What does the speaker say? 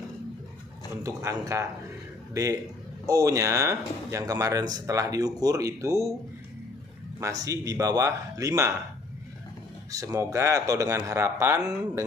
Untuk angka DO-nya yang kemarin setelah diukur itu masih di bawah 5. Semoga atau dengan harapan.